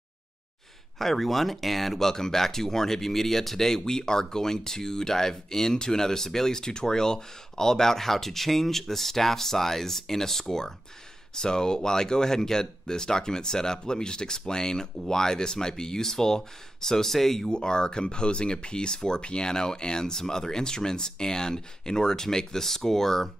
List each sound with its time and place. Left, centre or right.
0.9 s speech: centre
17.5 s speech: centre